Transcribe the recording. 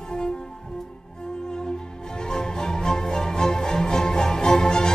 (no speech)